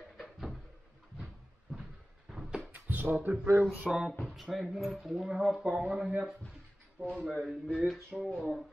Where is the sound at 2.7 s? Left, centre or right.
Right.